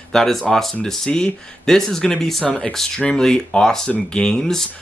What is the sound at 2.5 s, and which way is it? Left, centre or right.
Speech, left.